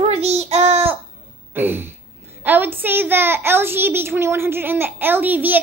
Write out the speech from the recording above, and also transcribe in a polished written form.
For the, I would say the LG B2100 and the LG.